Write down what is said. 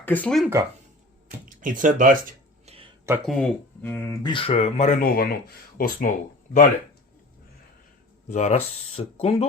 Кислинка, і це дасть таку більш мариновану основу. Далі. Зараз, секунду.